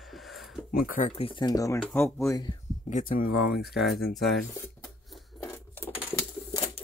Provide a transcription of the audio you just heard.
I'm gonna crack these tins open. Hopefully get some Evolving Skies inside.